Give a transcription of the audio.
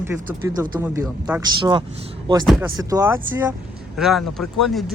Під автомобілем. Так що ось така ситуація. Реально прикольний.